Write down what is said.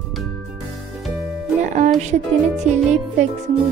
പിന്നെ ആവശ്യത്തിന് ചില്ലി ഫ്ലേക്സും കൂടി.